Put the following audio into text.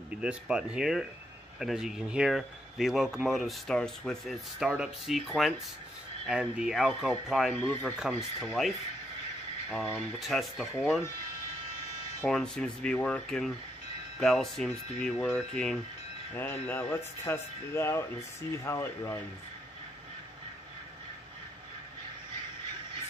Be this button here, and as you can hear, the locomotive starts with its startup sequence, and the ALCO Prime Mover comes to life. We'll test the horn. Horn seems to be working. Bell seems to be working. And now let's test it out and see how it runs.